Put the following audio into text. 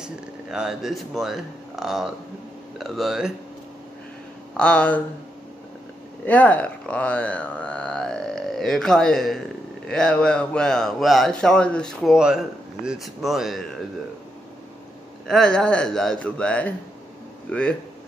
This morning, yeah, it kind of, yeah, when I saw the score this morning, yeah, that's not too bad.